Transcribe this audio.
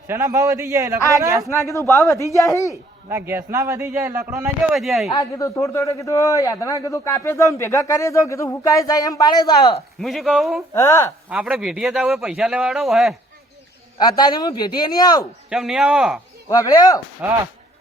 શેના ભાવ વધી જાય? લકડોના? આ ગેસના કીધું ભાવ વધી જાય. ના, ગેસના વધી જાય, લકડોના જો વધ્યા. આ કીધું થોડું થોડું કીધું યાદના કીધું કાપે જાવ ને ભેગા કરે જાવ, કીધું હુકાય જાય એમ બાળે જાવ. હું શું કહું? હા. આપણે ભેટીએ જાવ હોય, પૈસા લેવા આડો હોય. અત્યારે હું ભેટીએ નહીં આવું. ચમ નહીં આવો? વાપર્યો. હા.